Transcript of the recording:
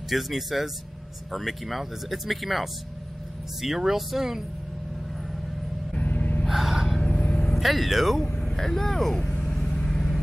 Disney says, or Mickey Mouse. It's Mickey Mouse. See you real soon. Hello. Hello.